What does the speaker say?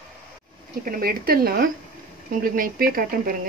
இப்போ நம்ம எடுத்துடலாம். உங்களுக்கு நான் இப்போயே காட்டுறேன் பாருங்கள்.